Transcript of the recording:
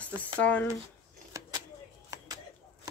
The sun.